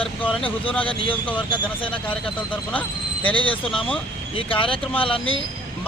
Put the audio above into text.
జరుపుకోవాలని హుజూర్నగర్ నియోజకవర్గ జనసేన కార్యకర్తల తరఫున తెలియజేస్తున్నాము. ఈ కార్యక్రమాలన్నీ.